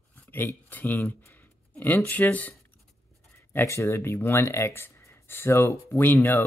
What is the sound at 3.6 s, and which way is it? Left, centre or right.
Speech, left.